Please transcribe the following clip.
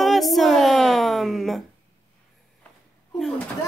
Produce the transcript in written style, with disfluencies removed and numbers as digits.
Awesome. No.